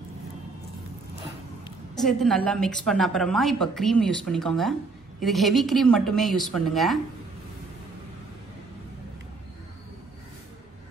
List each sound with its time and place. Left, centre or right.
2.0 s a woman's voice: centre